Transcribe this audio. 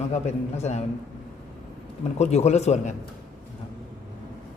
มันก็เป็นลักษณะ มันอยู่คนละส่วนกันนะครับ